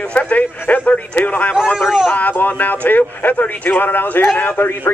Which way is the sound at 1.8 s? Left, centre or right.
Centre.